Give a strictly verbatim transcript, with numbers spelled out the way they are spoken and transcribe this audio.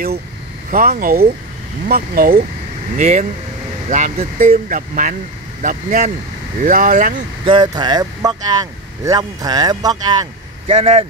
Khó ngủ, mất ngủ, nghiện, làm cho tim đập mạnh, đập nhanh, lo lắng, cơ thể bất an, long thể bất an. Cho nên.